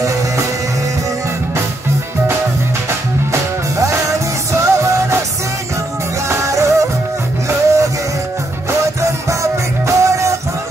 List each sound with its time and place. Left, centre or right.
4.5 s music: right
6.2 s music: right